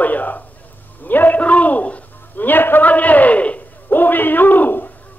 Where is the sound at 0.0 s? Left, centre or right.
Left.